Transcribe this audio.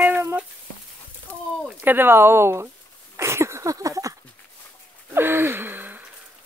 Mi amor. ¿Qué te va, bobo?